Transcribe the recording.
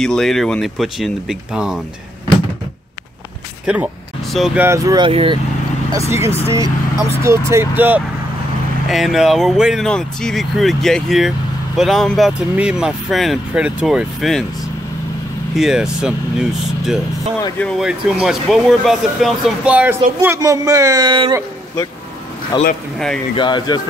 Later when they put you in the big pond. Get them up. So guys, we're out here. As you can see, I'm still taped up, and we're waiting on the TV crew to get here, but I'm about to meet my friend in Predatory Fins. He has some new stuff. I don't want to give away too much, but we're about to film some fire stuff with my man. Look, I left him hanging, guys, just for